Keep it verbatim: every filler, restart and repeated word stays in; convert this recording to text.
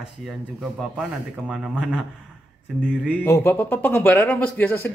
Kasihan juga Bapak nanti kemana-mana sendiri. Oh, Bapak pengembaraan mas biasa sendiri.